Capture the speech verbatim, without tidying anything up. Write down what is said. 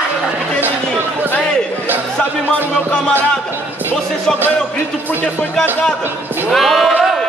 Pequenininho. Aí, sabe, mano, meu camarada, você só ganhou grito porque foi cagada.